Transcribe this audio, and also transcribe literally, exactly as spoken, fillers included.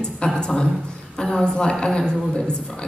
At the time. And I was like, and it was all a bit of a surprise.